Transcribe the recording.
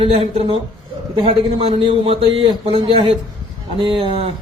आहे मित्रांनो. इथे ह्या ठिकाणी माननीय उमाताई पलंगे आहेत आणि.